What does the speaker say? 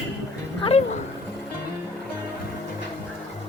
Hari.